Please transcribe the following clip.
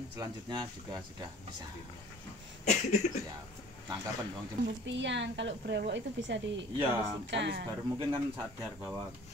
Selanjutnya juga sudah bisa. Siap. Tangkapan Bang Jem. Pembuktian kalau brewok itu bisa Iya, kami dikondisikan. Baru mungkin kan sadar bahwa.